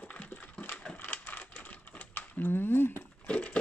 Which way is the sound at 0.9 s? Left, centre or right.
Left.